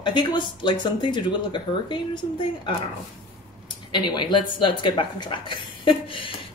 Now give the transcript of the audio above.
I think it was like something to do with like a hurricane or something. I don't know. Anyway, let's get back on track.